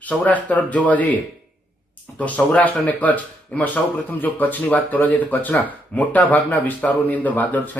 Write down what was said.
સૌરાષ્ટ્ર તરફ જોવા જઈએ તો સૌરાષ્ટ્ર અને કચ્છ, એમાં સૌ પ્રથમ જો કચ્છની વાત કરવા જઈએ તો કચ્છના મોટા ભાગના વિસ્તારોની અંદર વાદળછાયું.